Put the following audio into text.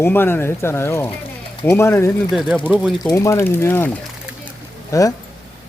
5만 원에 했잖아요. 5만 원 했는데 내가 물어보니까 5만 원이면, 예?